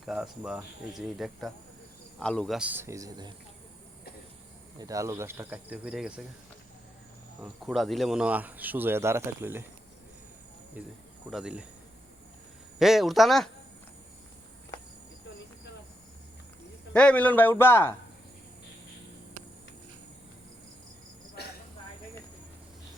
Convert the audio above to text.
গাছ বা এই যে এটা একটা আলু গাছ, এই যে দেখেন এটা আলু গাছটা কাটতে ফিরে গেছে। খুঁড়া দিলে মনে হয় সোজা হয়ে দাঁড়া থাকলে, এই যে খুঁড়া দিলে। হে উঠতা না, হে মিলন ভাই উঠবা।